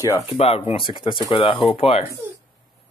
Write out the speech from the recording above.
Aqui, ó, que bagunça que tá seu guarda-roupa, olha.